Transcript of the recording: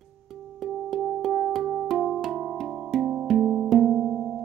(no speech)